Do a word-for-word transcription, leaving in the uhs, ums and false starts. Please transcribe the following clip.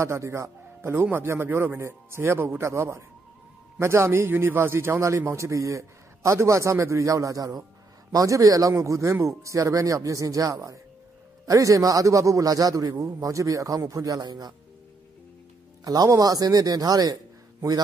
တာတီကဘလို့မှပြန်မပြောတော့ဘဲနဲ့ဇရက်ပေါ်ကိုတက်သွားပါတယ်။မကြမီ University ကျောင်းသားလေးမောင်ချစ်ဖေရဲ့အာတုဘချမဲ့သူတွေရောက်လာကြတော့မောင်ချစ်ဖေအလောင်းကိုဂူသွင်းဖို့ဆရာတပည့်နှစ်ယောက်ပြင်ဆင်ကြရပါတယ်။အဲ့ဒီအချိန်မှာအာတုဘပို့ဖို့လာကြသူတွေကိုမောင်ချစ်ဖေအခေါင်းကိုဖွင့်ပြလိုက်ရင်ကအလောင်းပေါ်မှာအစင်သင့်တင်ထားတဲ့ငွေသား